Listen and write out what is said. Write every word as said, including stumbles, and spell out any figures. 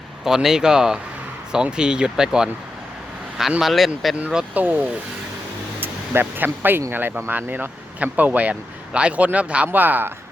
ตอนนี้ก็ สองทีหยุดไปก่อน หันมาเล่นเป็นรถตู้ แบบ camping อะไรประมาณนี้เนาะ camper van หลายคนครับถามว่า